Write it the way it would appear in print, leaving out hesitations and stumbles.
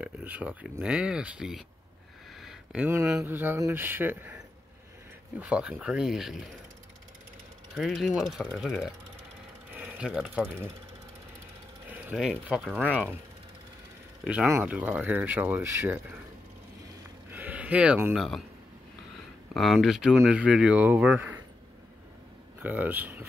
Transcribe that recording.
It's fucking nasty. Anyone else is out in this shit? You fucking crazy. Crazy motherfuckers. Look at that. I got the fucking... They ain't fucking around. At least I don't have to go out here and shovel this shit. Hell no. I'm just doing this video over because the